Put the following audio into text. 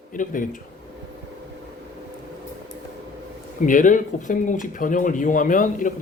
이렇게 되겠죠. 그럼 얘를 곱셈 공식 변형을 이용하면 이렇게.